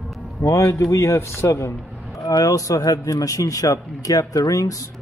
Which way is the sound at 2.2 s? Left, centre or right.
Left.